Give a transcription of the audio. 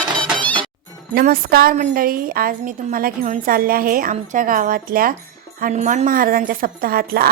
नमस्कार मंडळी, आज मी तुम्हाला घेऊन चालले आहे आमच्या गावातल्या हनुमान महाराजांच्या सप्ताहातला.